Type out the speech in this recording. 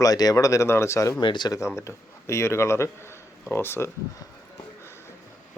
ആയിട്ട് എവിടെ നിരുന്നാണെച്ചാലും മേടിച്ചെടുക്കാൻ പറ്റും. ഈ ഒരു കളറ് റോസ്.